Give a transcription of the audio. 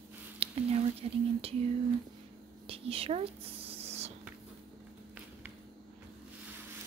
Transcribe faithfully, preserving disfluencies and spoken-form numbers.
And now we're getting into t-shirts.